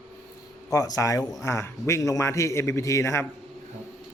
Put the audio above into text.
ก็สายวิ่งลงมาที่ MPPT นะครับ ครับ